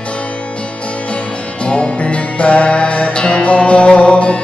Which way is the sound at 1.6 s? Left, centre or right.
Left.